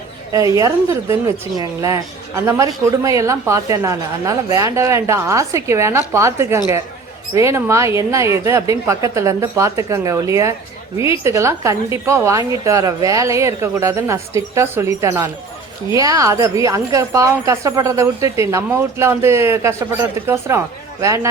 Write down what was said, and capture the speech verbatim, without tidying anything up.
இறந்துருதுன்னு வச்சுக்கோங்களேன். அந்த மாதிரி கொடுமையெல்லாம் பார்த்தேன் நான். அதனால் வேண்டாம் வேண்டாம், ஆசைக்கு வேணால் பார்த்துக்கங்க, வேணுமா என்ன ஏது அப்படின்னு பக்கத்துலேருந்து பார்த்துக்கங்க ஒழிய வீட்டுக்கெல்லாம் கண்டிப்பாக வாங்கிட்டு வர வேலையே இருக்கக்கூடாதுன்னு நான் ஸ்ட்ரிக்டாக சொல்லிட்டேன் நான். ஏன் அதை வீ அங்கே பாவம் கஷ்டப்படுறதை விட்டுட்டு நம்ம வீட்டில் வந்து கஷ்டப்படுறதுக்கோசரம் வேண்டாம்.